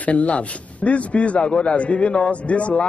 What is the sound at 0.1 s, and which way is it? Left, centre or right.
A man's voice, left.